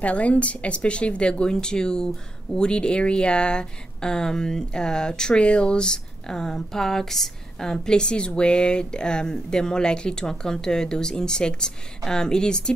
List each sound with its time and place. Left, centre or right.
0.0 s speech: left; by 12.7 s centre